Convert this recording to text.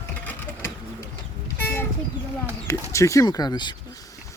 Gerçek Birol abi. Çekeyim mi kardeşim?